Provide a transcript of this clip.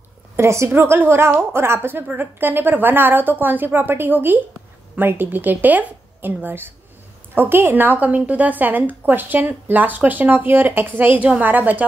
Reciprocal हो रहा हो और आपस में प्रोडक्ट करने पर 1 आ रहा हो तो कौन सी प्रॉपर्टी होगी? Multiplicative inverse. Okay, now coming to the seventh question, last question of your exercise जो हमारा बचा।